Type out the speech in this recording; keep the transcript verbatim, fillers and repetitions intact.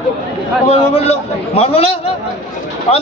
বললো, মারবো না।